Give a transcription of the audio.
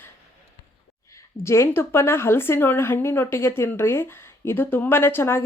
ಜೇನುತುಪ್ಪನ ಹಲಸಿನ ಹಣ್ಣಿನೊಟ್ಟಿಗೆ ತಿನ್ನಿರಿ, ಇದು ತುಂಬಾ ಚೆನ್ನಾಗಿ.